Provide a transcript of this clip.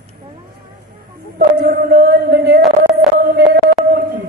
Penurunan bendera Sang Merah Putih.